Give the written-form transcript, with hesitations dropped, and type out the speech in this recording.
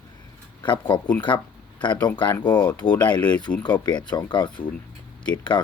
ครับขอบคุณครับ ถ้าต้องการก็โทรได้เลย 09829079